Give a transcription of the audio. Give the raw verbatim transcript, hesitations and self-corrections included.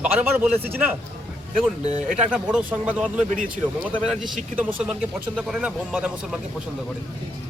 বারবার বলে এসেছি না, দেখুন, এটা একটা বড় সংবাদ মাধ্যমে বেরিয়েছিল, মমতা ব্যানার্জি শিক্ষিত মুসলমানকে পছন্দ করে না, বোম বাঁধা মুসলমানকে পছন্দ করে।